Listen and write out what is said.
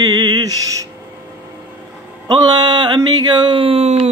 Hola, amigo.